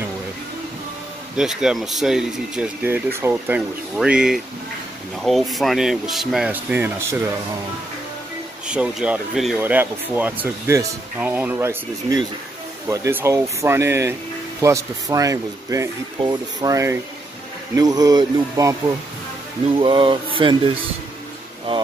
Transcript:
Anyway, this that Mercedes he just did. This whole thing was red and the whole front end was smashed in. I should have showed y'all the video of that before I took this. I don't own the rights to this music, but this whole front end plus the frame was bent. He pulled the frame, new hood, new bumper, new fenders.